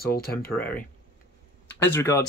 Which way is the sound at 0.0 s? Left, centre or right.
Left.